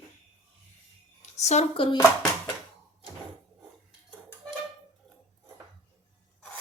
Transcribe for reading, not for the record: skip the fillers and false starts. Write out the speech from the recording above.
सर्व करूया.